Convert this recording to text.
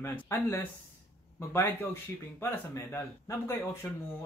Unless magbayad ka og shipping para sa medal. Naa kay option mo.